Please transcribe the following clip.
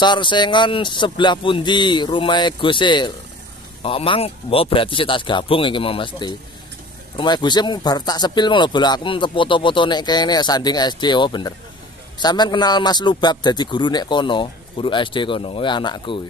Sor Sengon sebelah pundi rumah Guse? Oh, mang, oh berarti saya tas gabung iki mau mesti. Rumah Guse mung bar tak sepil mung lho, bola aku foto-foto nek kene sanding SD, oh bener. Sampean kenal Mas Lubab dadi guru nek kono, guru SD kono, kuwi anakku.